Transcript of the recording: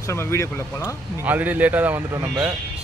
So நம்ம வீடியோக்குள்ளே போகலாம். ஆல்ரெடி லேட்டாக தான் வந்துட்டோம் நம்ம.